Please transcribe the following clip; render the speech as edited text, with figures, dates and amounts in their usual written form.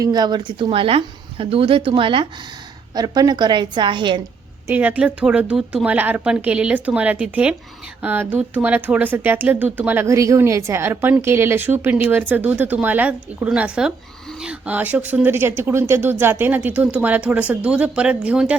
लिंगावरती तुम्हाला दूध तुम्हाला अर्पण करायचं आहे. त्याच्यातलं थोडं दूध तुम्हाला अर्पण केलेलंच तुम्हाला तिथे दूध तुम्हाला थोडंसं त्यातलं दूध तुम्हाला घरी घेऊन यायचं आहे. अर्पण केलेलं शिवपिंडीवरचं दूध तुम्हाला इकडून असं अशोक सुंदरीच्या तिकडून ते दूध जाते ना, तिथून तुम्हाला थोडंसं दूध परत घेऊन त्या.